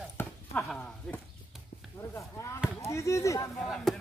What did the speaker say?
Easy easy.